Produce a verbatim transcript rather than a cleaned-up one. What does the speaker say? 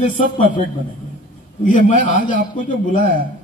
सब परफेक्ट बनेंगे। तो ये मैं आज आपको जो बुलाया।